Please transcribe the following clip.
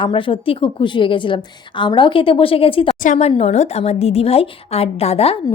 আমরা সত্যি খুব খুশি হয়ে গেছিলাম। আমরাও খেতে বসে গেছি। আমার ননদ, আমার দিদিভাই আর দাদা।